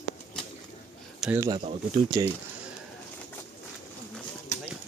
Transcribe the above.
Thấy rất là tội của chú chị.